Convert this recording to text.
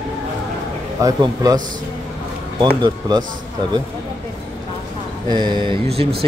iPhone Plus 14 Plus tabi. 128.